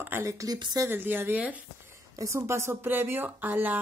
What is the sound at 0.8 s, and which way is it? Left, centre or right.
Speech, right.